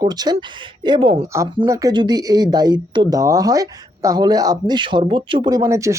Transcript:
করছেন এবং আপনাকে যদি এই দায়িত্ব দেওয়া হয় তাহলে আপনি সর্বোচ্চ পরিমাণে চেষ্টা।